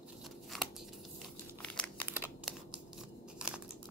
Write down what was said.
(no speech)